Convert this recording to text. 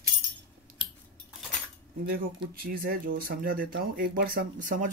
देखो कुछ चीज़ है जो समझा देता हूँ, एक बार समझ।